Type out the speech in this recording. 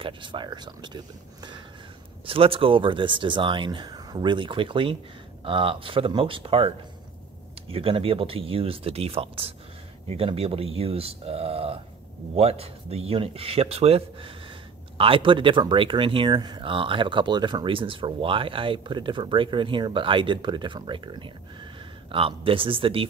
Catches fire or something stupid. So let's go over this design really quickly. For the most part, you're going to be able to use the defaults. You're going to be able to use what the unit ships with. I put a different breaker in here. I have a couple of different reasons for why I put a different breaker in here, but I did put a different breaker in here. This is the